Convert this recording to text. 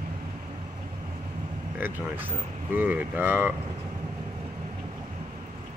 That joint sound good, dog.